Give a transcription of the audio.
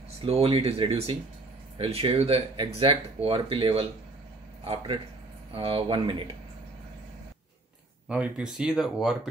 Slowly it is reducing. I will show you the exact ORP level after 1 minute. Now if you see the ORP